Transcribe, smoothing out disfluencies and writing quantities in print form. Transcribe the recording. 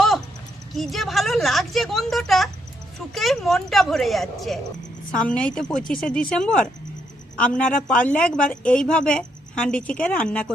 কি যে ভালো লাগছে গন্ধটা, শুকেই মনটা ভরে যাচ্ছে। সামনেই তো 25শে ডিসেম্বর, আপনারা পারলে একবার এইভাবে হান্ডি চিকেন রান্না।